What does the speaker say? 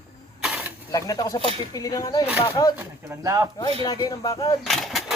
Lagnat ako sa pagpipili ng ano, yung bakod. Nagkalandaw. Ay, ginagawa ng bakod.